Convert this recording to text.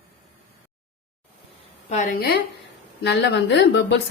பாருங்க, நல்லா வந்து பபிள்ஸ்.